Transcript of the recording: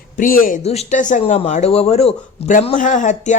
ಪ್ರಿಯೆ, ದುಷ್ಟ ಸಂಘ ಮಾಡುವವರು ಬ್ರಹ್ಮ ಹತ್ಯಾ.